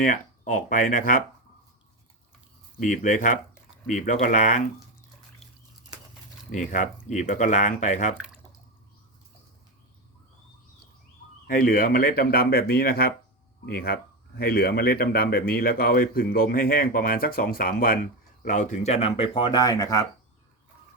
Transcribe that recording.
เนี่ยออกไปนะครับ บีบเลยครับ บีบแล้วก็ล้าง นี่ครับ บีบแล้วก็ล้างไปครับ ให้เหลือเมล็ดดำๆแบบนี้นะครับ นี่ครับ ให้เหลือเมล็ดดำๆแบบนี้แล้วก็เอาไปผึ่งลมให้แห้งประมาณสัก 2-3 วัน เราถึงจะนำไปเพาะได้นะครับ